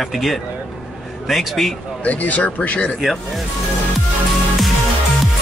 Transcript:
Have to get. Thanks, Pete. Thank you, sir. Appreciate it. Yep.